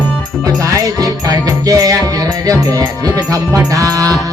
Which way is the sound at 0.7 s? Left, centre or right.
Right.